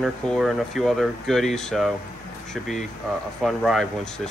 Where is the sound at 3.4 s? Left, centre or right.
Centre.